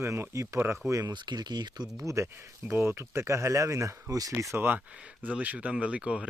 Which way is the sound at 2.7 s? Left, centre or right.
Right.